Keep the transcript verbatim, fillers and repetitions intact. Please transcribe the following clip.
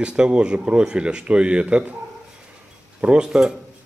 Из того же профиля, что и этот. Просто.